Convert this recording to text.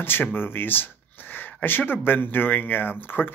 Bunch of movies. I should have been doing quick.